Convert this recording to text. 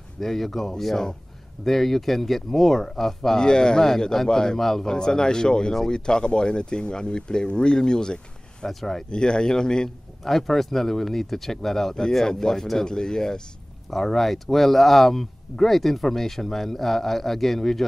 There you go. Yeah. So there you can get more of the man, Anthony Malvo. And it's a nice show, you know. We talk about anything and we play real music. That's right. Yeah, you know what I mean? I personally will need to check that out at some point too. Definitely, yes. All right. Well, great information, man. Again, we just